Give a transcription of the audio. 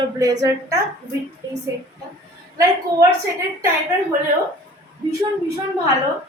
ব্লেজারটা with এই সেটটা, like কোয়ার সেটের টাইপের হলেও ভীষণ ভীষণ ভালো।